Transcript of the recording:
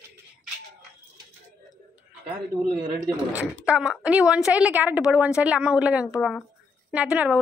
Carrot உருளைக்கிழங்கு ரெண்டுத்தையும் போடுவாங்க. ஆமாம், நீ ஒன் சைடில் கேரட் போடு, ஒன் சைடில் அம்மா உருளைக்கிழங்கு போடுவாங்க. நான் எத்தனை?